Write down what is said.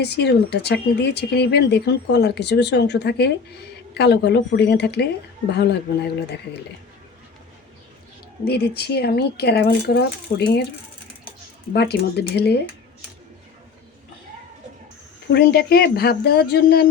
এরকম একটা ছাঁকনি দিয়ে ছেঁকে নেবেন। দেখুন কলার কিছু কিছু অংশ থাকে কালো কালো, পুডিংয়ে থাকলে ভালো লাগবে না এগুলো দেখা গেলে। দিয়ে দিচ্ছি আমি ক্যারামেল করা পুডিংয়ের বাটির মধ্যে ঢেলে। পুডিংটাকে ভাপ দেওয়ার জন্য আমি।